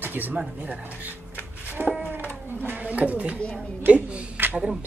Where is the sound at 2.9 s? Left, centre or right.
Right.